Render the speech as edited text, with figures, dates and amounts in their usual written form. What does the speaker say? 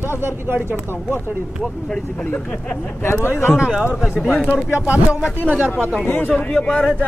50,000 की गाड़ी चढ़ता हूँ, वो सड़ी सी खड़ी है। और कैसे 300 रुपया पाता हूँ मैं, 3000 पाता हूँ। 300 रुपया पार है।